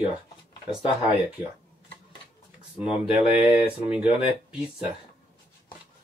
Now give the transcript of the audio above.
Ó. Esta raia aqui, ó. O nome dela é, se não me engano, é Pizza.